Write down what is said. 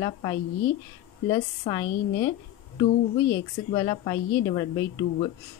Pi plus sine two எக்ஸுக்கு பதிலாக by divide by two.